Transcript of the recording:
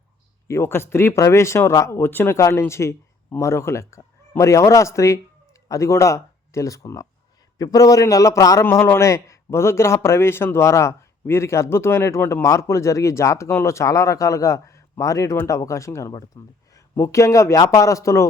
ఈ ఒక స్త్రీ ప్రవేశం వచ్చిన కాడి నుంచి మరొక లెక్క. మరి ఎవరు ఆ స్త్రీ, అది కూడా తెలుసుకుందాం. ఫిబ్రవరి నెల ప్రారంభంలోనే బుధగ్రహ ప్రవేశం ద్వారా వీరికి అద్భుతమైనటువంటి మార్పులు జరిగి జాతకంలో చాలా రకాలుగా మారేటువంటి అవకాశం కనబడుతుంది. ముఖ్యంగా వ్యాపారస్తులు.